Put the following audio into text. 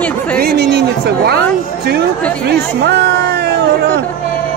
Две именинницы. One, two, three, smile.